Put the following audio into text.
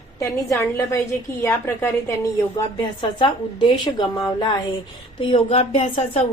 त्यांनी जाणलं पाहिजे की या प्रकारे त्यांनी योगाभ्यासाचा उद्देश गमावला आहे. तर योगाभ्यासाचा.